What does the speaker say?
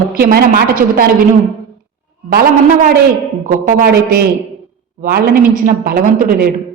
ముఖ్యమైన మాట చెబుతాను విను. బలమున్నవాడే గొప్పవాడైతే వాళ్ళని మించిన బలవంతుడు లేడు.